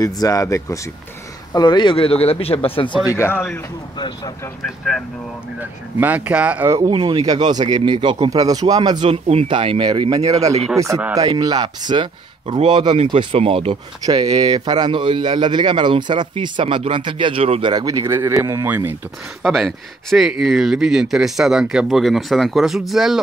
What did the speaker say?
Utilizzate così. Allora, io credo che la bici è abbastanza figa. Quale canale YouTube sta trasmettendo? Manca un'unica cosa che ho comprato su Amazon, un timer, in maniera tale che questi time lapse ruotano in questo modo, cioè faranno, la telecamera non sarà fissa, ma durante il viaggio ruoterà, quindi creeremo un movimento. Va bene, se il video è interessato anche a voi che non state ancora su Zello.